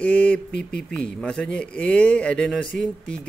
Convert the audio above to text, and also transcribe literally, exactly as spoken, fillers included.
P P P. Maksudnya A adenosine tiga.